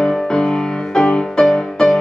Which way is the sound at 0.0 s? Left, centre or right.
Centre.